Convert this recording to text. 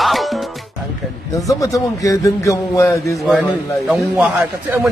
Hankali. Yanzu mutumin ka ya dinga mun waya baseball wallahi. Dan waha ka ce.